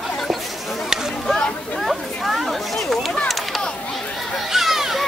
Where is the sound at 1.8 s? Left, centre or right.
Centre.